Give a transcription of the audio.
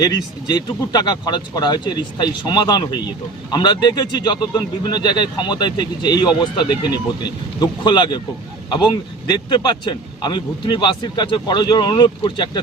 এর যেটুকু টাকা খরচ করা হয়েছে এর স্থায়ী সমাধান হয়ে যেত। আমরা দেখেছি যতদিন বিভিন্ন জায়গায় ক্ষমতায় থেকেছি এই অবস্থা দেখেনি ভূতনি, দুঃখ লাগে খুব। এবং দেখতে পাচ্ছেন, আমি ভূতনিবাসীর কাছে করজোড় অনুরোধ করছি, একটা